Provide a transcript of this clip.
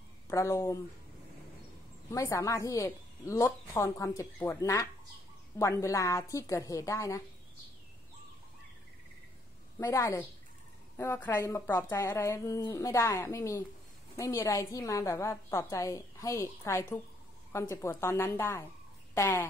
ประโลม ไม่สามารถที่จะลดทอนความเจ็บปวดณ วันเวลาที่เกิดเหตุได้นะ ไม่ได้เลย ไม่ว่าใครจะมาปลอบใจอะไรไม่ได้อะไม่มีอะไรที่มาแบบว่าปลอบใจให้คลายทุกข์ความเจ็บปวดตอนนั้นได้ แต่